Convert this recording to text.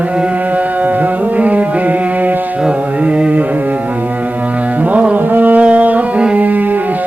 ভ্রমি বিস্ময়ে। মহাবিস্ময়ে।